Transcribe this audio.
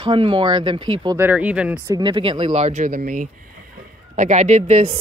Ton more than people that are even significantly larger than me. Like I did this